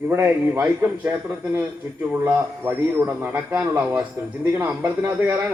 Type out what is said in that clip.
ഇവിടെ ഈ വൈക്കം ക്ഷേത്രത്തിന് ചുറ്റുമുള്ള വഴിയിലൂടെ നടക്കാനുള്ള അവകാശത്തിന് ചിന്തിക്കണം, അമ്പലത്തിനകത്ത് കയറാൻ.